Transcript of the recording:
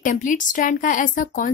template strand का ऐसा कौन